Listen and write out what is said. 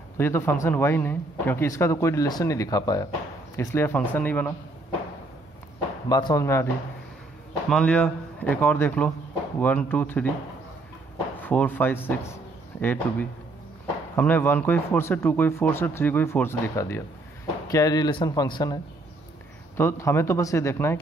तो ये तो फंक्शन हुआ ही नहीं, क्योंकि इसका तो कोई रिलेशन नहीं दिखा पाया, इसलिए फंक्शन नहीं बना। बात समझ में आ रही है? मान लिया एक और देख लो, 1 2 3 4 5 6 A to B। हमने 1 को ही 4 से, 2 को ही 4 से, 3 को ही 4 से दिखा दिया। क्या रिलेशन फंक्शन है? तो हमें तो बस ये देखना है।